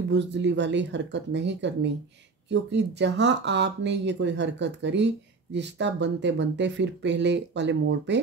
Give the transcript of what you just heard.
बुज़दिली वाली हरकत नहीं करनी, क्योंकि जहां आपने ये कोई हरकत करी, रिश्ता बनते बनते फिर पहले वाले मोड़ पे।